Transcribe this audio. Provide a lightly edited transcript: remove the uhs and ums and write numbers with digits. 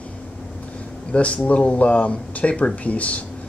This little tapered piece.